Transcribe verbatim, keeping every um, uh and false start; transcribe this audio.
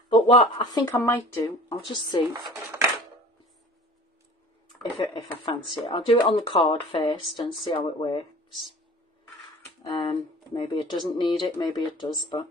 But what I think I might do, I'll just see if, it, if I fancy it. I'll do it on the card first and see how it works. Um, maybe it doesn't need it, maybe it does, but.